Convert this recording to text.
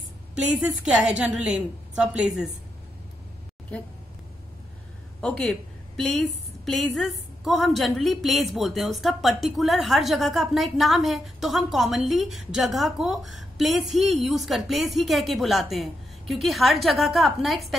Places क्या है, general name of places. Okay, places को हम जनरली प्लेस बोलते हैं। उसका पर्टिकुलर हर जगह का अपना एक नाम है, तो हम कॉमनली जगह को प्लेस ही कह के बुलाते हैं, क्योंकि हर जगह का अपना एक।